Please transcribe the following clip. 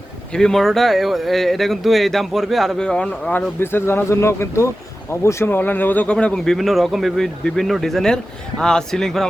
Heavy মডেলটা এটা কিন্তু এই দাম পড়বে। আর বিস্তারিত জানার জন্য কিন্তু অবশ্যই অনলাইনে যোগাযোগ করবেন এবং বিভিন্ন রকম বিভিন্ন ডিজাইনের সিলিং ফ্যান।